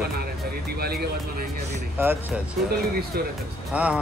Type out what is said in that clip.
बना रहे हैं सर, ये दिवाली के बाद बनाएंगे, अभी नहीं। अच्छा। टोटली रिस्टोर है सर। हाँ।